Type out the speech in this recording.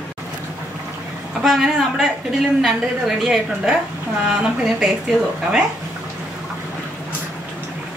അപ്പോൾ അങ്ങനെ നമ്മുടെ കിടിലൻ ഞണ്ട് കറി റെഡി ആയിട്ടുണ്ട്. നമുക്കിനി ടേസ്റ്റ് ചെയ്ത് നോക്കാമേ.